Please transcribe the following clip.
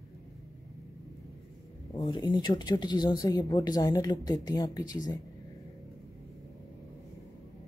और इन्हीं छोटी छोटी चीज़ों से ये बहुत डिज़ाइनर लुक देती हैं आपकी चीज़ें।